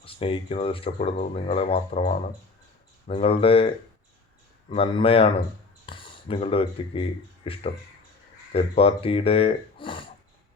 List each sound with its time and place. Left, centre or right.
0.0 s speech: left
3.1 s speech: left
4.7 s speech: left